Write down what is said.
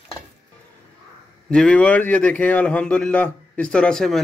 जी viewers, ये देखें अल्हम्दुलिल्लाह इस तरह से मैंने।